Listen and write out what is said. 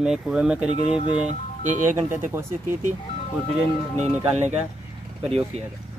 मैं कुएं में करीब करीब एक घंटे तक कोशिश की थी और फिर निकालने का प्रयोग किया था।